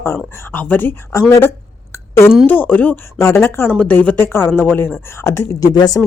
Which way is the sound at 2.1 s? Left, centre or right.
Left.